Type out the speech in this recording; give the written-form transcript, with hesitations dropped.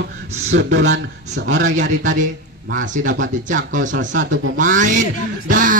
Sundulan seorang Yadi tadi masih dapat dijangkau salah satu pemain dan.